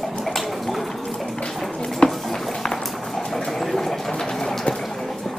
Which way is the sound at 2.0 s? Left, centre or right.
Left.